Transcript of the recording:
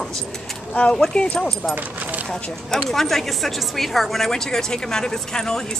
What can you tell us about him, Katya? Oh, Klondike is such a sweetheart. When I went to go take him out of his kennel, he